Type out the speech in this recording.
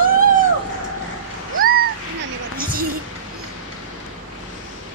הנה אני.